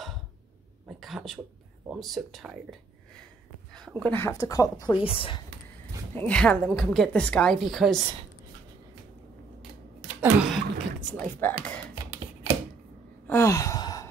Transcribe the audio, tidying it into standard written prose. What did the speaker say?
Oh my gosh, what a battle. I'm so tired. I'm going to have to call the police and have them come get this guy because... Oh, let me put this knife back. Oh.